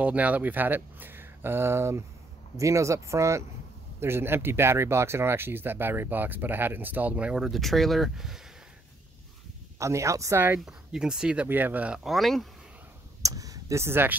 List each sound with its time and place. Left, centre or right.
0.0 s speech: centre
7.4 s speech: centre
9.8 s speech: right
10.6 s speech: centre
11.4 s speech: right
12.0 s speech: centre
13.2 s speech: right